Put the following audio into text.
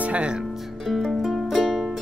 Tent.